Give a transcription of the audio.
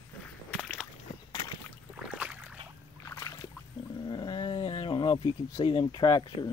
I don't know if you can see them tracks or